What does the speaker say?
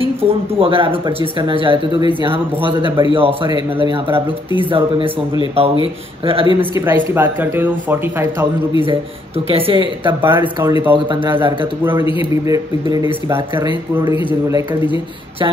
Phone 2 अगर आप लोग परचेज करना चाहते हो तो गाइस यहाँ पर बहुत ज़्यादा बढ़िया ऑफर है, मतलब यहाँ पर आप लोग 30,000 रुपये में इस फोन को ले पाओगे। अगर अभी हम इसके प्राइस की बात करते हैं तो 45,000 रुपीज़ है, तो कैसे तब बड़ा डिस्काउंट ले पाओगे 15,000 का। तो पूरा वीडियो देखिए, big billion days की बात कर रहे हैं, पूरा वीडियो देखिए, जरूर लाइक कर दीजिए। चैनल।